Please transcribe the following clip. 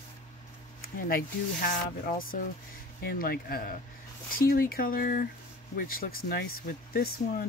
And I do have it also in like a tealy color, which looks nice with this one.